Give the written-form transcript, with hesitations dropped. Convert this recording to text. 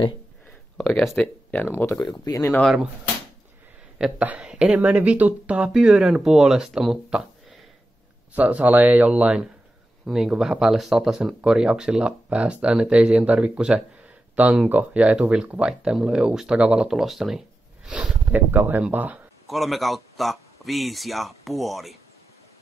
Oikeasti jäänyt muuta kuin joku pieni naarmu. Että enemmän ne vituttaa pyörän puolesta, mutta salee jollain niin kuin vähän päälle satasen korjauksilla päästään, että ei siihen tarvi kuin se tanko ja etuvilkku vaihtaa. Mulla on jo uusi takavalo tulossa, niin ei kauheampaa. 3/5,5.